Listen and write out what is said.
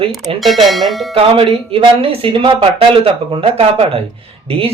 Entertainment, comedy ఇవన్నీ cinema పట్టాలు తప్పకుండా కాపాడాయి. డి.